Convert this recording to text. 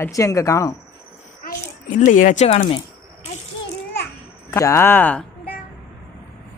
அச்சு எங்க காணோம்? இல்லையே, அச்சை காணுமே.